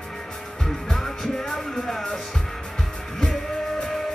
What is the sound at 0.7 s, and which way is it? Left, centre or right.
Music, centre.